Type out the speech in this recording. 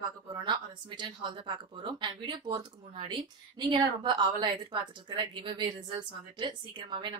பார்க்க போறோம்னா ஒரு ஸ்மிட்டன் ஹால் தான் பார்க்க போறோம். அண்ட் வீடியோ போறதுக்கு முன்னாடி நீங்க எல்லாம் ரொம்ப ஆவலா எதிர்பார்த்துட்டு இருக்கிற give away results வந்துட்டு சீக்கிரமாவே நம்ம